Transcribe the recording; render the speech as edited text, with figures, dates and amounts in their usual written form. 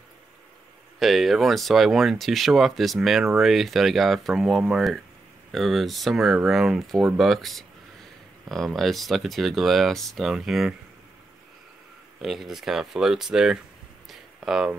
Hey everyone, so I wanted to show off this Mantaray that I got from Walmart. It was somewhere around $4. I stuck it to the glass down here, and it just kind of floats there.